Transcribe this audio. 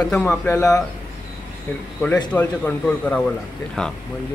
प्रथम आपल्याला कोलेस्ट्रॉलचं कंट्रोल करावं लागते. म्हणजे.